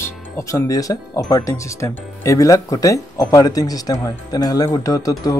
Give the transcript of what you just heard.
Option D আছে operating system. এইবিলাক গোটেই অপাৰেটিং ছিষ্টেম হয়। তেনেহ'লে শুদ্ধ উত্তৰটো।